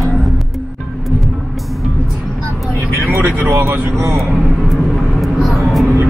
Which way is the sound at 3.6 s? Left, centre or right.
Right.